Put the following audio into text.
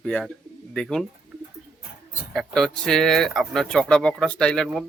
Pair দেখুন, একটা হচ্ছে আপনার চকরা বকরা স্টাইলের মধ্যে।